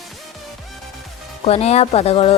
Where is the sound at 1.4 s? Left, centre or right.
Centre.